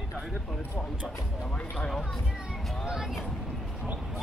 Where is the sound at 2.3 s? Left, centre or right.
Centre.